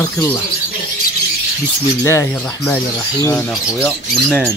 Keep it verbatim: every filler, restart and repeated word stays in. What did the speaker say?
تبارك الله، بسم الله الرحمن الرحيم. أنا خويا المان.